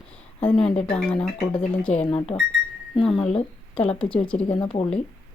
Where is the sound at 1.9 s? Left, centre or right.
Left.